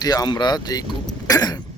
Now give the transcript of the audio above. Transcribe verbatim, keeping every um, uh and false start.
আমরা যেই কূপ।